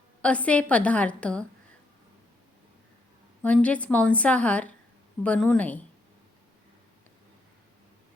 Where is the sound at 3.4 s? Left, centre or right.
Centre.